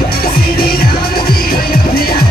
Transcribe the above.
Shri Ram ji Ayodhya.